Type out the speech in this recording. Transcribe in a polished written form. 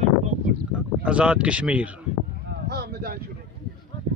Azad Kashmir.